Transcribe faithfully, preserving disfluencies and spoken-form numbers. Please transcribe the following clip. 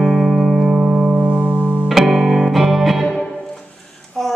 All